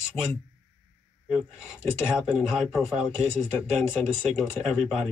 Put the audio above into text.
When Is to happen in high-profile cases that then send a signal to everybody.